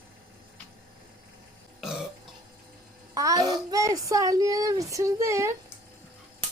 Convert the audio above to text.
Abi 5 saniyede bitirdim.